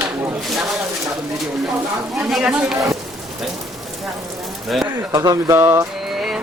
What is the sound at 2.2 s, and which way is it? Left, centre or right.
Speech, centre.